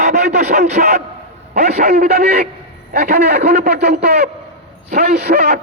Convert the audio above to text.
অবৈধ সংসদ, অসাংবিধানিক। এখানে এখনো পর্যন্ত 600।